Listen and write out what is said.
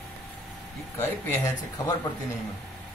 એ કઈ પહે છે ખબર પડતી નહીં મને.